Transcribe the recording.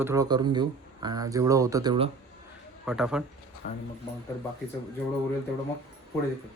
थोडं करून घेऊ, जेवढं होतं तेवढं फटाफट, आणि मग नंतर बाकीचं जेवढं उरेल तेवढं मग पुढे देतो.